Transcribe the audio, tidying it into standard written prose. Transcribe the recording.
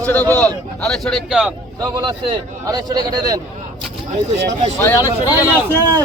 Double 250 টাকা double আছে, 250 টাকা দেন ভাই, 250 টাকা।